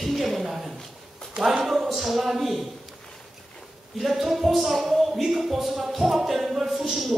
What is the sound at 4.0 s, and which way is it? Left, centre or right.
A man's voice, centre.